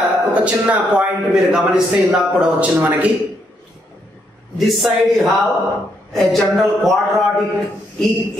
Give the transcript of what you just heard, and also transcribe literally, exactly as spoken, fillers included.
ఒక చిన్న పాయింట్ మీరు గమనిస్తే ఇందాక కూడా వచ్చింది మనకి. This side you have a general quadratic.